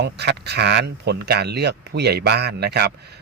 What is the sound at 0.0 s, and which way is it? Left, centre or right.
Speech, right.